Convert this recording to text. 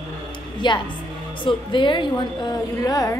Yes. So there you learn.